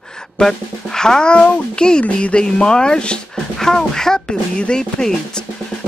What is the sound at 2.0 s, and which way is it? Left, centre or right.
Speech, left.